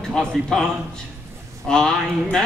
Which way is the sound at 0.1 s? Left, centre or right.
Centre.